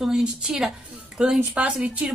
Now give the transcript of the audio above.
Quando a gente tira, quando a gente passa, ele tira.